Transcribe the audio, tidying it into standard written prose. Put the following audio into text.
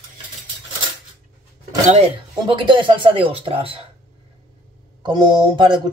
A ver, un poquito de salsa de ostras. Como un par de